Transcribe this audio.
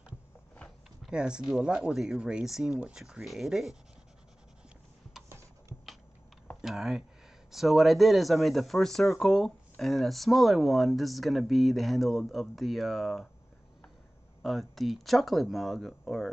Yeah, it has to do a lot with the erasing what you created. Alright, so what I did is I made the first circle and then a smaller one. This is gonna be the handle of the chocolate mug, or